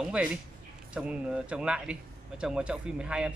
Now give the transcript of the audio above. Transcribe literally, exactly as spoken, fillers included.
Về đi, trồng trồng lại đi, mà trồng vào chậu phi mười hai em.